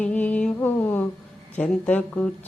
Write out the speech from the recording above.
నీవు చెంత.